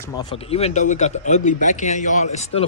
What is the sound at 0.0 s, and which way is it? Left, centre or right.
Speech, centre.